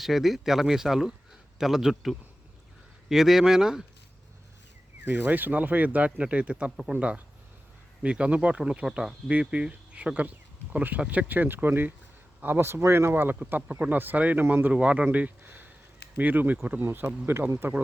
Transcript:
చేసేది తెల్ల మీసాలు, తెల్ల జుట్టు. ఏదేమైనా మీ వయసు 45 దాటినట్టయితే తప్పకుండా మీకు అందుబాటులో ఉన్న చోట BP, sugar, cholesterol check చేయించుకోండి. అవసరమైన వాళ్ళకు తప్పకుండా సరైన మందులు వాడండి. మీరు మీ కుటుంబం సభ్యులంతా కూడా.